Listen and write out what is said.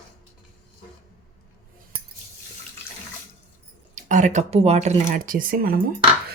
అరకప్పు వాటర్ని యాడ్ చేసి మనము